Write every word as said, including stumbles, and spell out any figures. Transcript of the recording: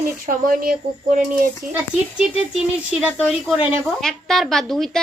Minute সময় নিয়ে cook করে নিয়েছি। চিটচিটে চিনির শিরা তৈরি করে নেব। এক তার বা দুই তার।